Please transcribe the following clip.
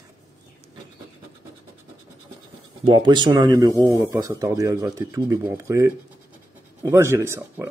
Bon, après, si on a un numéro, on va pas s'attarder à gratter tout. Mais bon, après, on va gérer ça. Voilà.